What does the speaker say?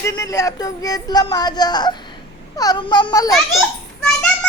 तिने लॅपटॉप घेतला माझा. अरे मम्मा, लॅपटॉप.